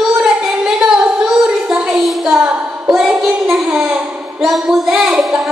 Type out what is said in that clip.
صورة من عصور سحيقة، ولكنها رغم ذلك.